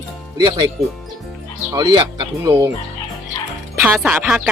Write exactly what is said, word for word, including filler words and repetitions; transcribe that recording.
เรียกใส่กุก เขาเรียกกระทุ้งโลง ภาษาภาค